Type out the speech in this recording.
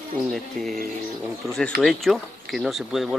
Un proceso hecho que no se puede volver.